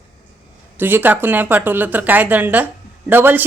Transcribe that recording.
तुझी काकू नाही पाठवलं तर काय दंड? डबल.